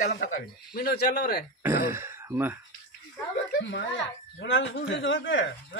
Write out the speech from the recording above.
Mindo chalom re. Ma.